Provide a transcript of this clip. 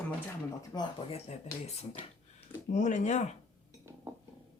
먼저 한번 놓아 보겠 드리겠습니다. 무는요.